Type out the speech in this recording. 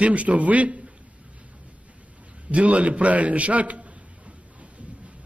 Тем, что вы делали правильный шаг.